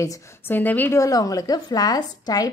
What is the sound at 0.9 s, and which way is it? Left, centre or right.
A woman's voice, left.